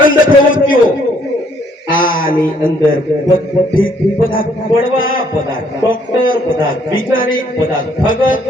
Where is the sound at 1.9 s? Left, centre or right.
Left.